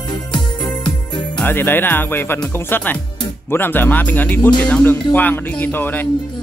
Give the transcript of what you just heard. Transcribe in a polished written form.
Đấy, thì đấy là về phần công suất này. Muốn làm giải mã mình ấn input chuyển sang đường quang digital đây.